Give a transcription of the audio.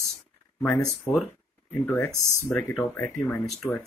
Minus 4 into x bracket of 80 minus 2x.